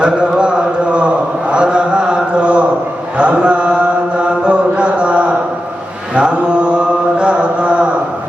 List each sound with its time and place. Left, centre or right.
0.0 s mantra: right
4.4 s chant: right
6.1 s mantra: right